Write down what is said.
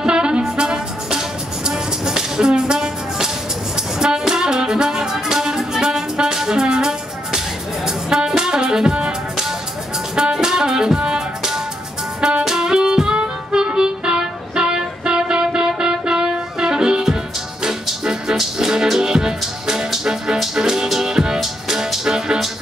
(no speech)